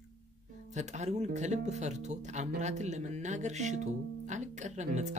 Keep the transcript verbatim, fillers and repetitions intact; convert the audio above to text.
ፈጣሪውን ከልብ ፈርቶ ተአምራትን ለመናገር ሽቶ አልቀረም።